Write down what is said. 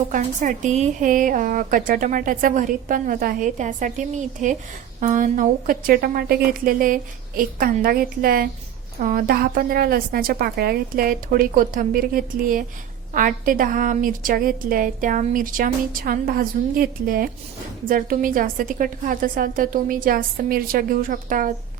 लोकांसाठी हे कच्च्या टमाट्याचं भरीत बनवत आहे. त्यासाठी मी इथे 9 कच्चे टमाटे घेतलेले, एक कांदा घेतला आहे, 10-15 लसणाच्या पाकळ्या घेतल्या आहेत, थोडी कोथिंबीर घेतली आहे, 8 ते 10 मिरच्या घेतल्या आहेत. त्या मिरच्या मी छान भाजून घेतल्या आहे. जर तुम्ही जास्त तिखट खात असाल तर तुम्ही जास्त मिरच्या घेऊ शकता.